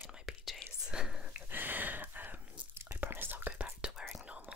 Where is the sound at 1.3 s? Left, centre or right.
Right.